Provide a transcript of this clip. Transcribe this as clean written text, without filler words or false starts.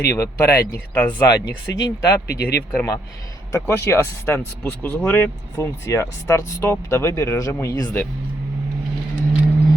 Підігріви передніх та задніх сидінь та підігрів керма. Також є асистент спуску з гори, функція старт-стоп та вибір режиму їзди.